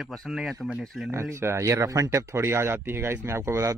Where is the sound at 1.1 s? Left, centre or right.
Right.